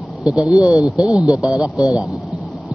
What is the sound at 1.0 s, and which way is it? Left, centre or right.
Speech, left.